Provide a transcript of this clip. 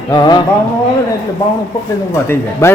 હા. બાવણું આવે ને એટલે બાવણું પકડીને ઊભા થઈ જાય.